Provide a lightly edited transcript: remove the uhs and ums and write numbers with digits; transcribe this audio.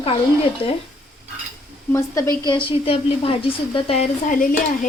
काढून घेतोय. मस्तपैकी अशी इथे आपली भाजीसुद्धा तयार झालेली आहे.